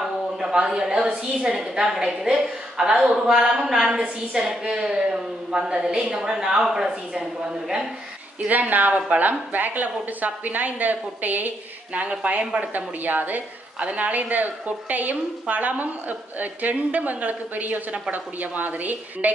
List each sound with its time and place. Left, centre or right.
0.0 s a woman's voice: centre
3.9 s a woman's voice: right
8.5 s a woman's voice: right